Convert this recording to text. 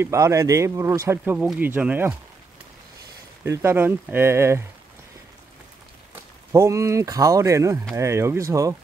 집 안에 내부를 살펴보기 전에요. 일단은 봄, 가을에는 여기서